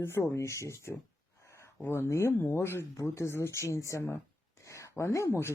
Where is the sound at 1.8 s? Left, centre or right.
Left.